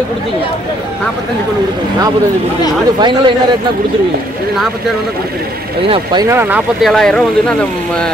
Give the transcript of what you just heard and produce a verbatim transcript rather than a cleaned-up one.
கொடுத்தீங்க? நாற்பத்தஞ்சு கொண்டு கொடுத்தோம். நாற்பத்தஞ்சு கொடுத்தீங்க. இது ஃபைனலாக என்ன ரேட்னா கொடுத்துருவீங்க? இது நாற்பத்தேழு வந்து கொடுத்துருவீங்க. பார்த்தீங்கன்னா ஃபைனலாக நாற்பத்தி ஏழாயிரம் ரூபா வந்துன்னா அந்த.